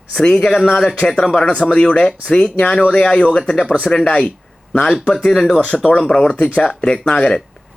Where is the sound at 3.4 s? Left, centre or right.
Left.